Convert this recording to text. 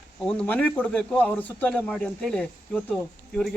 ಒಂದು ಮನವಿ ಕೊಡಬೇಕು, ಅವರು ಸುತ್ತೋಲೆ ಮಾಡಿ ಅಂತೇಳಿ ಇವತ್ತು ಇವರಿಗೆ.